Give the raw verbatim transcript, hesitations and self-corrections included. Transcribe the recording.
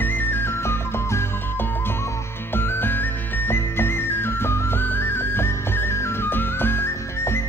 (no speech)